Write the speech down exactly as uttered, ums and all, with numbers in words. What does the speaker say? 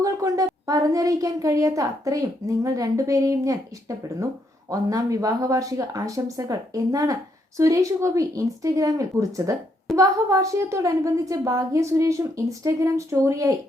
കൊണ്ട് പറഞ്ഞറിയിക്കാൻ കഴിയാത്ത അത്രയും നിങ്ങൾ രണ്ടുപേരെയും ഞാൻ ഇഷ്ടപ്പെടുന്നു. ഒന്നാം വിവാഹ വാർഷിക ആശംസകൾ എന്നാണ് സുരേഷ് ഗോപി ഇൻസ്റ്റഗ്രാമിൽ കുറിച്ചത്. വിവാഹ വാർഷികത്തോടനുബന്ധിച്ച് ഭാഗ്യ സുരേഷും ഇൻസ്റ്റഗ്രാം സ്റ്റോറിയായി.